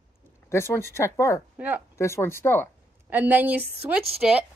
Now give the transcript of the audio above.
This one's Czechvar. Yeah. This one's Stella. And then you switched it.